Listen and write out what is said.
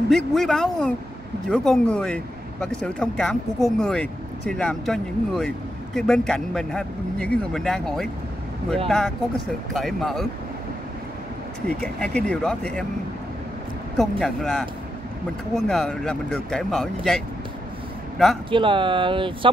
Biết quý báu giữa con người và cái sự thông cảm của con người thì làm cho những người cái bên cạnh mình hay những cái người mình đang hỏi, người ta có cái sự cởi mở. Thì cái điều đó thì em công nhận là mình không có ngờ là mình được cởi mở như vậy đó. Chứ là sống.